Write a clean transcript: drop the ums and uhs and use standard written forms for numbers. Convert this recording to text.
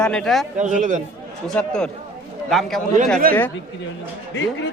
ধান এটা 75। দাম কেমন হচ্ছে আজকে?